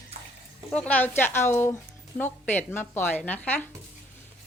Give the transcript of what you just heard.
พวกเราจะเอานกเป็ดมาปล่อยนะคะ